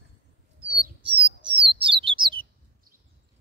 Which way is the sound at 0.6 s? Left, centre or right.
Right.